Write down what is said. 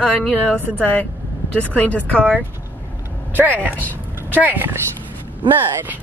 On, you know, since I just cleaned his car. Trash, trash, mud.